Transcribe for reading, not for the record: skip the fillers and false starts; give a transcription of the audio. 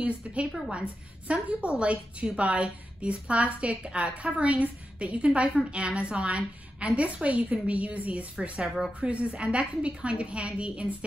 Use the paper ones. Some people like to buy these plastic coverings that you can buy from Amazon, and this way you can reuse these for several cruises, and that can be kind of handy instead.